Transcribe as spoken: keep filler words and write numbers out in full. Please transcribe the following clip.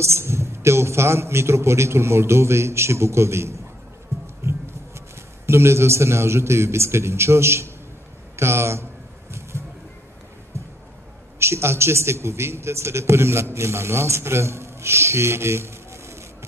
Teofan, mitropolitul Moldovei și Bucovinei. Dumnezeu să ne ajute, iubiți credincioși, ca și aceste cuvinte să le punem la inima noastră și